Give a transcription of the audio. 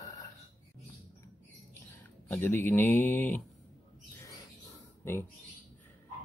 Nah, jadi ini nih.